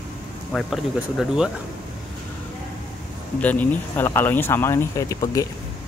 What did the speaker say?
Wiper juga sudah dua. Dan ini velg alloy-nya sama ini kayak tipe G.